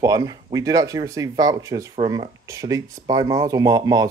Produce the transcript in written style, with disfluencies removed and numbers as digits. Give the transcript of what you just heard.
One, we did actually receive vouchers from Treats by Mars, or Mars.